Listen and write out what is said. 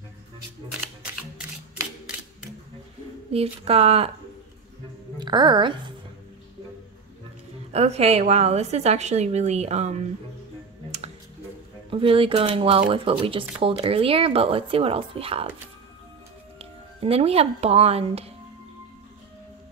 We've got Earth. Okay, wow, this is actually really, really going well with what we just pulled earlier, but let's see what else we have. And then we have Bond.